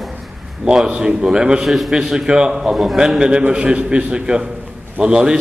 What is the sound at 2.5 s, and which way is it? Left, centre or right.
A man's voice, centre.